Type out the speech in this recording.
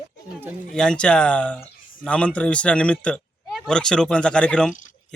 यांच्या नामंत्रण विसरानिमित्त वृक्षारोपणाचा कार्यक्रम.